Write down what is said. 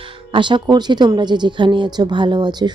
আশা করছি তোমরা যে যেখানে আছো ভালো আছো।